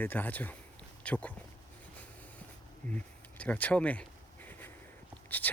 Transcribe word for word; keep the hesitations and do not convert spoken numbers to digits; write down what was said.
아주 좋고, 음, 제가 처음에 주차.